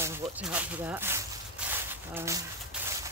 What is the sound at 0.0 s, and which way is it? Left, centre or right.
Speech, centre.